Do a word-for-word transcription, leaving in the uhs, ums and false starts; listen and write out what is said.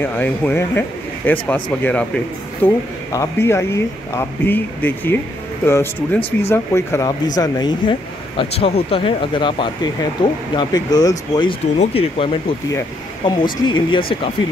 आए हुए हैं एस पास वगैरह पे। तो आप भी आइए, आप भी देखिए। स्टूडेंट्स वीज़ा कोई ख़राब वीज़ा नहीं है, अच्छा होता है अगर आप आते हैं तो। यहाँ पे गर्ल्स बॉयज़ दोनों की रिक्वायरमेंट होती है और मोस्टली इंडिया से काफ़ी।